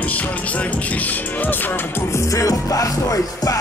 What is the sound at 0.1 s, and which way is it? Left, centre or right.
Music, left.